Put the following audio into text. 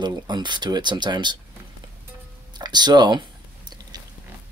Little oomph to it sometimes. So,